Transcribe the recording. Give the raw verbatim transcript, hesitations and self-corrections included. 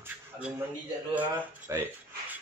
Alun mandi jak dulu ah. Baik.